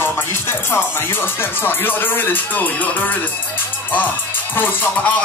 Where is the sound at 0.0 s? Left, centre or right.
Left.